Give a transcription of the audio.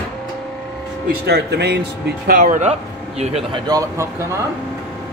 We start the mains, we power it up. You hear the hydraulic pump come on.